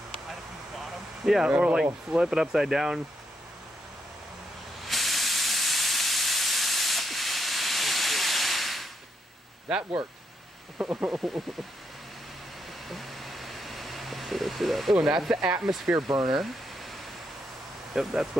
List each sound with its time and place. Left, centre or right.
1.2 s speech: centre
1.5 s speech: centre
4.8 s steam: centre
10.8 s speech: right
11.1 s speech: centre
12.8 s a sound: centre
15.0 s speech: centre
17.9 s speech: centre